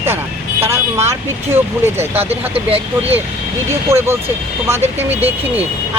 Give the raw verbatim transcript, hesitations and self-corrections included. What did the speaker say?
তারা তারা মারপিট খেয়েও ভুলে যায়। তাদের হাতে ব্যাগ ধরিয়ে ভিডিও করে বলছে, তোমাদেরকে আমি দেখিনি।